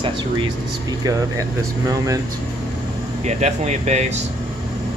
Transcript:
Accessories to speak of at this moment. Yeah, definitely a base.